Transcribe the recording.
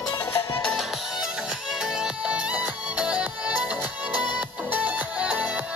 (no speech)